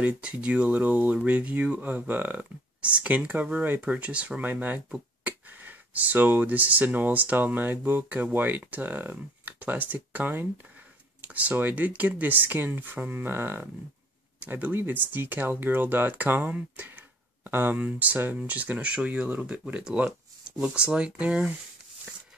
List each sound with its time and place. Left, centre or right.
0.0 s speech: centre